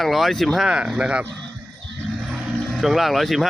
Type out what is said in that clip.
115 นะครับ ช่วงล่าง 115